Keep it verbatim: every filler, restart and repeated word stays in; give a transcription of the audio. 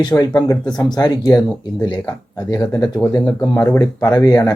ഷോയിൽ പങ്കെടുത്ത് സംസാരിക്കുകയായിരുന്നു ഇന്ദുലേഖ. അദ്ദേഹത്തിന്റെ ചോദ്യങ്ങൾക്ക് മറുപടി പറയവെയാണ്.